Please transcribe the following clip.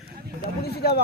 Tidak boleh sudah, bang.